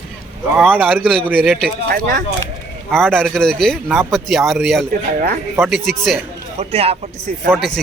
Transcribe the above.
ஆடு அறுக்கிறதுக்குரிய ரேட்டு, ஆடு அறுக்கிறதுக்கு 46 ரியால். 46. 46. 46.